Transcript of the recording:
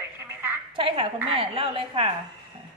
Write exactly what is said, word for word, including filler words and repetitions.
ใช่ไหมคะ ใช่ค่ะคุณแม่เล่าเลยค่ะ